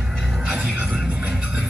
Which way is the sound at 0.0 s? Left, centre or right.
Centre.